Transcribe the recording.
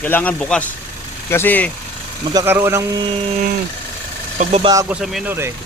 Kailangan bukas. Kasi magkakaroon ng pagbabago sa minor eh.